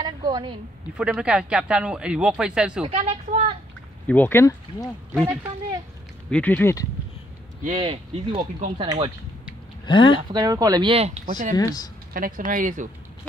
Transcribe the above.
Not going in. You put them to captain, it walk for itself so. Look at next one. You walking? Yeah. Wait. Next one there. Wait, wait, wait. Yeah, this is walking conchs and I watch. Huh? I forgot how to call them. Yeah. Watch them. Yes. Next one right here so.